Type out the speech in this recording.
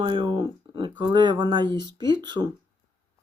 Коли вона їсть піцу,